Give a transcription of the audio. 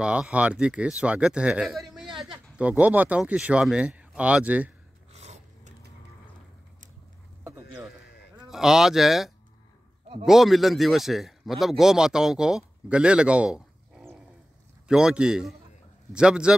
का हार्दिक स्वागत है। तो गौ माताओं की सेवा में आज है गौ मिलन दिवस है, मतलब गौ माताओं को गले लगाओ, क्योंकि जब जब।